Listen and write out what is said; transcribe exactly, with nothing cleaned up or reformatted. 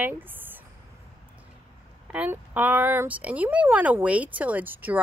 Legs and arms, and you may want to wait till it's dry.